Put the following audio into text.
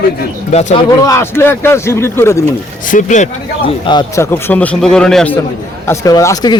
বেচা বিক্রি। তারপরে আসলে একটা সিবরিট করে দিব। সিপ্রেট। আচ্ছা, খুব সুন্দর সুন্দর করে নিয়ে আসছেন আজকে। আজকে কি?